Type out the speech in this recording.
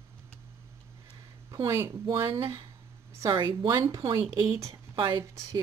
1.852.